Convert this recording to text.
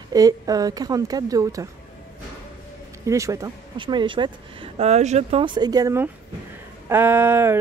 Et 44 de hauteur. Il est chouette, hein. Franchement, il est chouette. Je pense également à